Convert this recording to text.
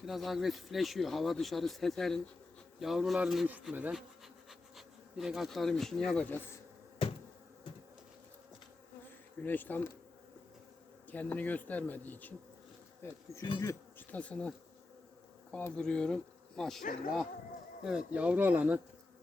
Biraz agresifleşiyor. Hava dışarı seserin yavrularını üşütmeden direkt aktarım işini yapacağız. Güneş tam kendini göstermediği için. Evet, üçüncü çıtasını kaldırıyorum. Maşallah. Evet, yavru alanı.